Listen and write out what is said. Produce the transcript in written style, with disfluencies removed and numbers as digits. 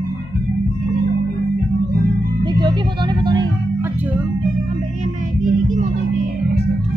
Dik Doki fotone. Aja, ambek ngene iki moto iki.